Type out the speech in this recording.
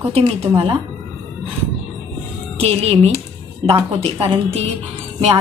दाखवते मी तुम्हाला, केली मी दाखवते, कारण ती मी.